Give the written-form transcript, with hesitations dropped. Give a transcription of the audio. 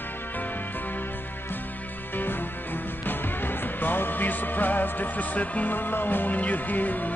So don't be surprised if you're sitting alone and you hear.